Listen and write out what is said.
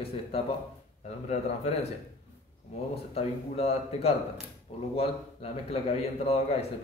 Se destapa el alambre de transferencia. Como vemos, está vinculada a este cárter, por lo cual la mezcla que había entrado acá y se